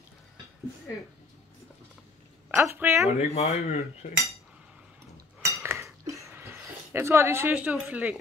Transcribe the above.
Også Brian? Var det ikke mig, vi ville se? Jeg tror, de synes, du er flink.